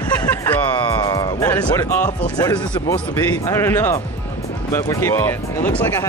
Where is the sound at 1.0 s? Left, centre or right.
Centre.